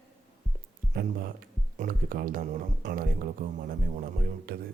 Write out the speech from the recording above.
நண்பா, உனக்கு கால்தான் ஊனம், ஆனால் எங்களுக்கோ மனமே ஊனமாகிவிட்டது.